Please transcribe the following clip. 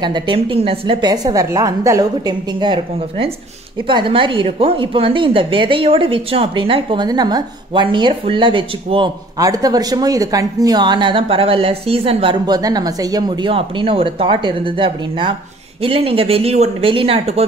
அந்த டெம்டிங்னஸ்ல பேச வரல, அந்த அளவுக்கு டெம்டிங்காக இருக்குங்க ஃப்ரெண்ட்ஸ். இப்போ அது மாதிரி இருக்கும். இப்போ வந்து இந்த விதையோடு வச்சோம் அப்படின்னா இப்போ வந்து நம்ம 1 இயர் ஃபுல்லாக வச்சுக்குவோம், அடுத்த வருஷமும் இது கண்டினியூ ஆனாதான் பரவாயில்ல, சீசன் வரும்போது தான் நம்ம செய்ய முடியும் அப்படின்னு ஒரு தாட் இருந்தது அப்படின்னா, இல்லை நீங்கள் வெளிநாட்டுக்கோ.